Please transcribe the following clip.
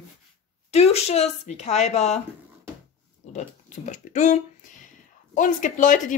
Douches wie Kaiba oder zum Beispiel du. Und es gibt Leute, die